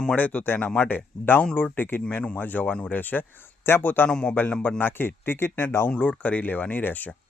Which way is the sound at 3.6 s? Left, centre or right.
Left.